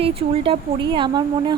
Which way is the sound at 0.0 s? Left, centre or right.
Right.